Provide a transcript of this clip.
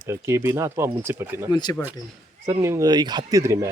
ಕೆಬಿನ ಅಥವಾ ಮುನ್ಸಿಪಾಲ್ಟಿನ? Municipality. Sir, ನೀವು ಈಗ ಹತ್ತಿದ್ರಿ.